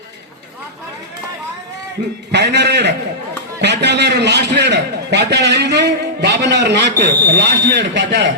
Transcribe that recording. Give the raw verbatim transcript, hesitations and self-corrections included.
Final raid ಕ್ವಾಟ್ಯಾದವರು last raid. ಕ್ವಾಟ್ಯಾಳ ಐದು, ಬಾಬನಗರ್ ನಾಲ್ಕು. Last raid ಕ್ವಾಟ್ಯಾಳ.